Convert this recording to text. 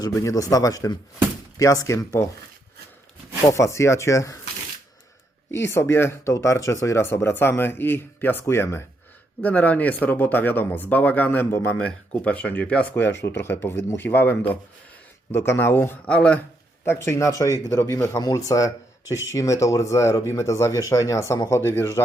Żeby nie dostawać tym piaskiem po facjacie. I sobie tą tarczę co raz obracamy i piaskujemy. Generalnie jest to robota, wiadomo, z bałaganem, bo mamy kupę wszędzie piasku. Ja już tu trochę powydmuchiwałem do kanału, ale tak czy inaczej, gdy robimy hamulce, czyścimy tą rdzę, robimy te zawieszenia, samochody wjeżdżają.